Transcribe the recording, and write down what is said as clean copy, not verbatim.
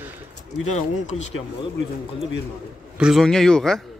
Uydan 10 qilishgan bor, 110 qildi, bermadi. 110 ga yo'q, ha?